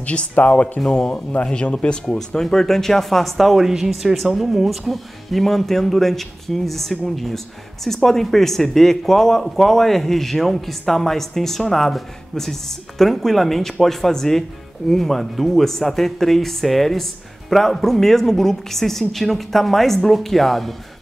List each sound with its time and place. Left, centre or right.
0.0 s speech: left
2.1 s speech: centre